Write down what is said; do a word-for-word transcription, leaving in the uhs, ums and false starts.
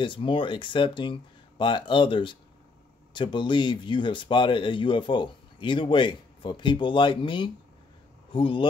It's more accepting by others to believe you have spotted a U F O. Either way, for people like me who love